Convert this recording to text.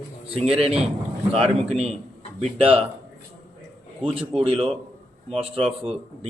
సింగరేణి కార్మికుని బిడ్డ కూచిపూడిలో master of.